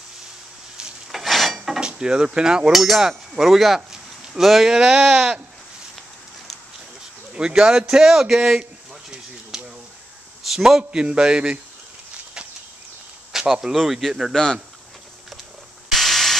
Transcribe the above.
The other pin out. What do we got? What do we got? Look at that. We got a tailgate. Much easier to weld. Smoking, baby. Papa Louie getting her done.